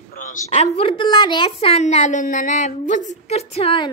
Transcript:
Vurdular ya sənin əlindən, hə. Vızqırt.